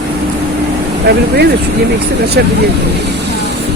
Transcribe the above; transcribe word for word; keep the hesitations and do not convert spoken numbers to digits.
Ben bunu koyayım da şu yemek istedim açabilirim.